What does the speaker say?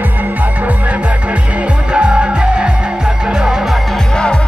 हाथों में।